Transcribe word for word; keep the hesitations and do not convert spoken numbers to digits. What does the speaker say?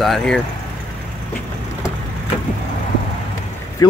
Side here. If you're